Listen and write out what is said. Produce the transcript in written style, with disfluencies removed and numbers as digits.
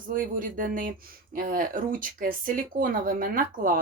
Зливу рідини, ручки з силіконовими накладками.